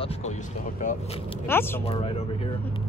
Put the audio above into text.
Electrical used to hook up. Maybe somewhere right over here.